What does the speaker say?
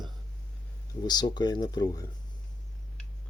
Високої напруги.